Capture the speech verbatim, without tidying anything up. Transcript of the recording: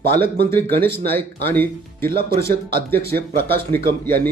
पालकमंत्री गणेश नाईक आणि जिल्हा परिषद अध्यक्ष प्रकाश निकम यांनी.